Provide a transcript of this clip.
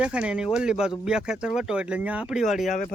દેખાય ને એની ઓલી બાજુ બે ખેતર વટો એટલે ત્યાં આપણી વાડી આવે.